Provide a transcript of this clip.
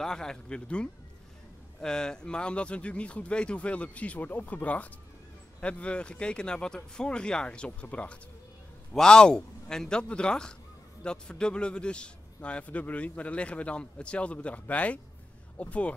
Vandaag eigenlijk willen doen. Maar omdat we natuurlijk niet goed weten hoeveel er precies wordt opgebracht, hebben we gekeken naar wat er vorig jaar is opgebracht. Wauw! En dat bedrag, dat verdubbelen we dus, nou ja, verdubbelen we niet, maar daar leggen we dan hetzelfde bedrag bij op voorhand.